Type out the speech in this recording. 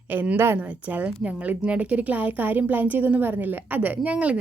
എന്താന്ന് വെച്ചാൽ ഞങ്ങൾ ഇതിനിടയ്ക്കൊരു കാര്യം പ്ലാൻ ചെയ്തെന്ന് പറഞ്ഞില്ലേ, അത് ഞങ്ങൾ.